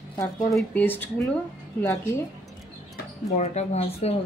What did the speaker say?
তারপর ওই পেস্টগুলো লাগিয়ে বড়াটা ভাজতে হবে।